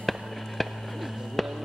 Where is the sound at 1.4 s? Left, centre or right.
Centre.